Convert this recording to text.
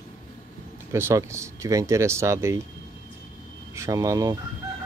O pessoal que estiver interessado aí, chamando.